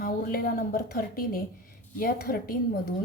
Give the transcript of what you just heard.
हा उरलेला नंबर 13 आहे. या 13मधून.